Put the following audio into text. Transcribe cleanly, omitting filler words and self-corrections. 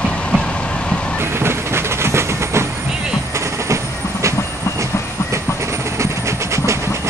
(no speech)